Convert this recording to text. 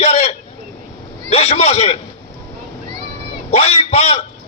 અત્યારે દેશમાં છે. કોઈ પણ.